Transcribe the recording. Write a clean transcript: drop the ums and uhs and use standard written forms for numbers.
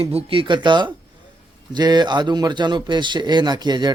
ભૂકી કરતાં જે આદુ મરચાંનો પેસ્ટ છે એ નાખીએ છીએ.